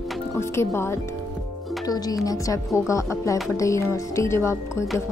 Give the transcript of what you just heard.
उसके बाद तो जी नेक्स्ट स्टेप होगा apply for the university. जब आपको एक दफ़ा।